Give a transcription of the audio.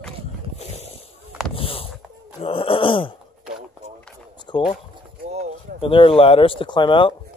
It's cool. And there are ladders to climb out.